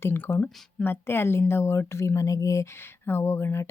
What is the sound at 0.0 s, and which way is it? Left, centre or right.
Speech, left.